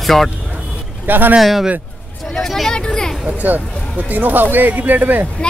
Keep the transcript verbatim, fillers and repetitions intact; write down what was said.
Short. क्या खाना है यहाँ पे? छोले भटूरे। अच्छा, तो तीनों खाओगे एक ही प्लेट में?